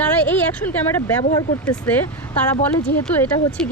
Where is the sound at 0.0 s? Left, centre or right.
Centre.